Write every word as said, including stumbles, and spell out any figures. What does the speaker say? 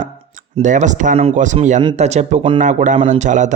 దేవస్థానం కోసం ఎంత చెప్పుకున్నా కూడా మనం చాలా.